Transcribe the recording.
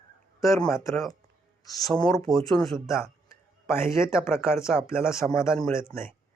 तर मात्र समोर पोहोचूनसुद्धा पाहिजे त्या प्रकारचं आपल्याला समाधान मिळत नाही.